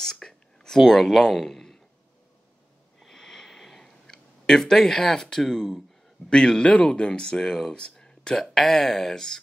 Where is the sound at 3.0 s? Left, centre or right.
Centre.